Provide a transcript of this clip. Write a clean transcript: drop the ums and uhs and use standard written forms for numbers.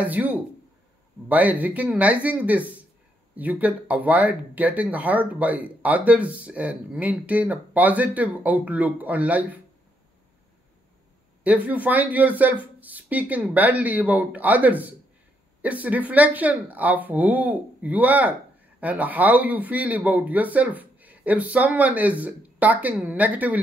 You. By recognizing this, you can avoid getting hurt by others and maintain a positive outlook on life. If you find yourself speaking badly about others, it's a reflection of who you are and how you feel about yourself. If someone is talking negatively